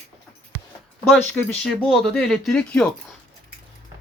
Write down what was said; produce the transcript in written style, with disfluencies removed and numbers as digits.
Başka bir şey, bu odada elektrik yok.